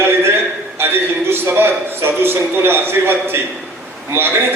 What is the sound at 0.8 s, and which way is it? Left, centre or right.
A man's voice, right.